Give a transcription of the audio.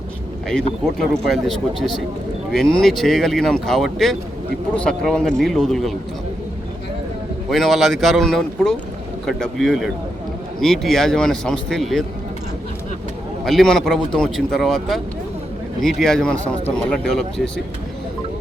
5 కోట్ల రూపాయలు తీసుకొచ్చేసి ఇవన్నీ చేయగలిగినాం కాబట్టే ఇప్పుడు సక్రమంగా నీళ్లు వదలగలుగుతున్నాం. పోయిన వాళ్ళ అధికారంలో ఉన్నప్పుడు ఒక్క డబ్ల్యూ లేడు, నీటి యాజమాన్య సంస్థే లేదు. మళ్ళీ మన ప్రభుత్వం వచ్చిన తర్వాత నీటి యాజమాన్య సంస్థను మళ్ళీ డెవలప్ చేసి.